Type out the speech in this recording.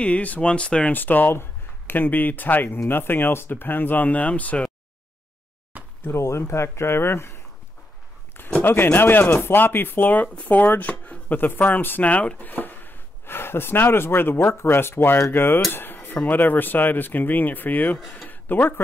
These, once they're installed, can be tightened. Nothing else depends on them, so good old impact driver. Okay, now we have a floppy forge with a firm snout. The snout is where the work rest wire goes, from whatever side is convenient for you. The work